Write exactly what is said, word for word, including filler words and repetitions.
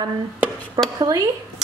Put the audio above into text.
Um, broccoli.